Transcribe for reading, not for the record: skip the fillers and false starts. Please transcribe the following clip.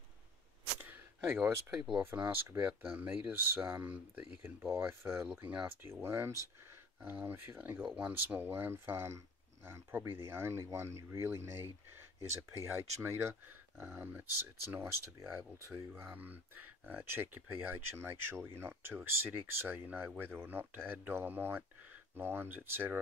Hey guys, people often ask about the meters that you can buy for looking after your worms. If you've only got one small worm farm, probably the only one you really need is a pH meter. It's nice to be able to check your pH and make sure you're not too acidic, so you know whether or not to add dolomite, limes, etc.